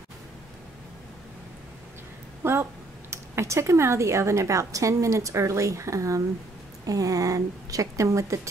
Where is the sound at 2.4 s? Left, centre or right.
Right.